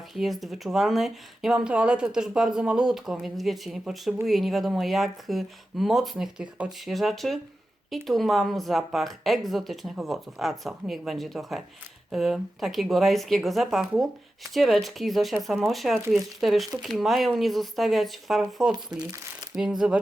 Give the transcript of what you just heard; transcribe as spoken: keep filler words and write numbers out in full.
Jest wyczuwalny. Ja mam toaletę też bardzo malutką, więc wiecie, nie potrzebuję nie wiadomo jak mocnych tych odświeżaczy. I tu mam zapach egzotycznych owoców. A co? Niech będzie trochę y, takiego rajskiego zapachu. Ściereczki Zosia Samosia, tu jest cztery sztuki, mają nie zostawiać farfocli, więc zobaczymy.